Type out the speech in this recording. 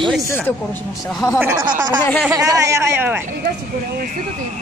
人殺しました。やばいやばいやばい。これ俺そういうこと言って。